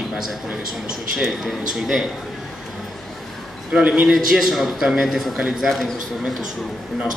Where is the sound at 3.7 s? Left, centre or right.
Centre.